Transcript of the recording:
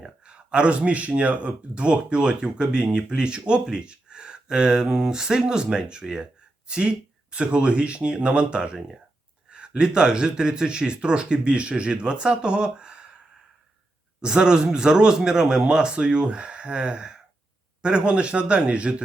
А розміщення двох пілотів в кабіні пліч-опліч сильно зменшує ці психологічні навантаження. Літак Ж-36 трошки більше Ж-20 за розмірами, масою. Перегоночна дальність.